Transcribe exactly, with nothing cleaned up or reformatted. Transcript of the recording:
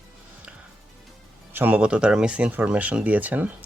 সম্ভবত তারা miss information দিয়েছেন।